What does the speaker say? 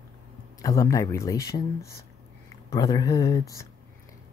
Alumni relations, brotherhoods.